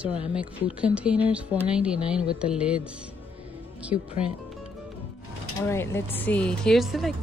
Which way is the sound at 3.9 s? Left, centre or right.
Left.